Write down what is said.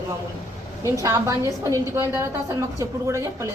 మమ్మల్ని. మేము షాప్ బంద్ చేసుకొని ఇంటికి పోయిన తర్వాత అసలు మాకు చెప్పుడు కూడా చెప్పలేదు.